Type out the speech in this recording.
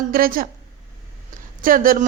അഗ്രജ.